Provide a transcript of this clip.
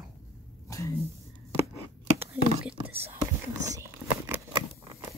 How do you get this off? Let's see.